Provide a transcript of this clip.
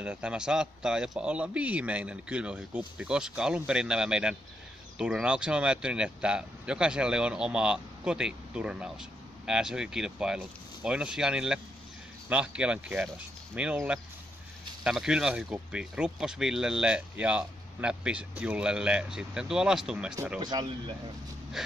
Että tämä saattaa jopa olla viimeinen kylmäkuppi, koska alun perin nämä meidän turnauksemme on määrätty niin, että jokaiselle on oma kotiturnaus. Ääsökilpailut Oinosjanille, Nahkialan kierros minulle, tämä kylmäkuppi Rupposvillelle ja Näppis Jullelle sitten tuo lastunmestaruus. Sallille.